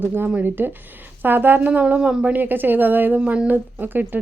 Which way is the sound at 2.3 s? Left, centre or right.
Right.